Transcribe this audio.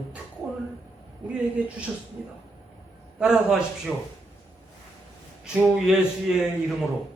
특권을 우리에게 주셨습니다. 따라서 하십시오. 주 예수의 이름으로.